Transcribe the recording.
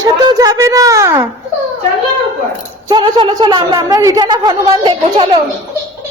তো যাবে না। চলো চলো চলো, আমরা রিটার্ন অফ হনুমান দেখবো, চলো।